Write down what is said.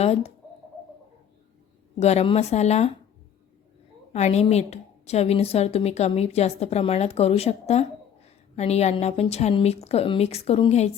हळद, गरम मसाला आणि मीठ चवीनुसार तुम्ही कमी जास्त प्रमाणात करू शकता आणि यांना पण छान मिक्स करून घ्यायचं.